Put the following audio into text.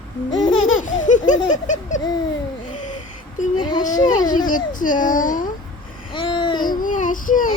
তুমি হাসি হাসি করছো, তুমি হাসি।